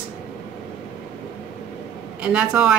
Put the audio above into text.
And that's all I